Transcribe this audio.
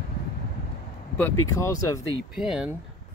But because of the pin